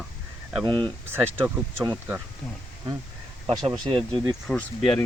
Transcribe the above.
এবং সাইজটাও খুব চমৎকার। পাশাপাশি এর যদি ফ্রুটস বিয়ারিং।